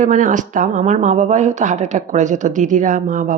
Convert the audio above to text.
মানে আসতাম, আমার মা বাবাই হয়তো হার্ট অ্যাটাক করে যেত, দিদিরা, মা বাবা।